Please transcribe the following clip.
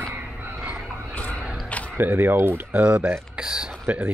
Bit of the old Urbex, bit of the